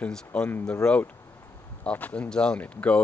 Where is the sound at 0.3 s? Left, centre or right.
Centre.